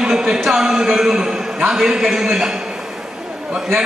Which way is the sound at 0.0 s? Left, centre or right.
Centre.